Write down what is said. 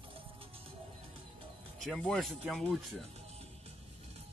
Чем больше, тем лучше.